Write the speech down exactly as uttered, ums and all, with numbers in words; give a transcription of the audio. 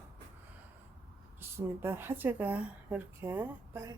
좋습니다. 화재가 이렇게 빨.